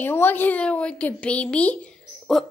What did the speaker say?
You want to like a baby?